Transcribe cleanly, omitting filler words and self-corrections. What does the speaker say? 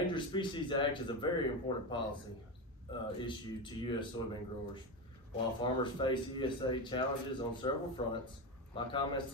Endangered Species Act is a very important policy issue to U.S. soybean growers. While farmers face ESA challenges on several fronts, my comments